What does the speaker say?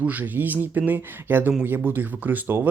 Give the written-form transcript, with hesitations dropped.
Дуже різні піни. Я думаю, я буду їх використовувати.